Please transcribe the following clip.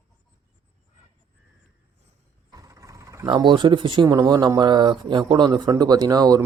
நாம் ஒரு side phishing பண்ணும்போது நம்ம என் கூட அந்த ஃப்ரெண்டு பார்த்தீங்கன்னா ஒரு